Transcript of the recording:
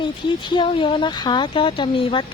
มีที่เที่ยวเยอะนะคะ ก็จะมีวัด